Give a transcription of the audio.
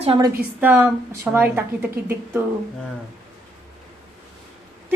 আমরা ভিজতাম, সবাই তাকিয়ে তাকিয়ে দেখতো। হ্যাঁ।